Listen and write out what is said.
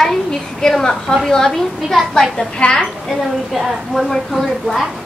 You can get them at Hobby Lobby. We got like the pack, and then we got one more color, black.